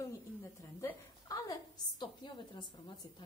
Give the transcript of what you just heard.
Inne trendy, ale stopniowe transformacje.